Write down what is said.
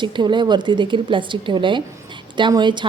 ठेवलं आहे, वरती देखील प्लॅस्टिक ठेवलं आहे, त्यामुळे छान.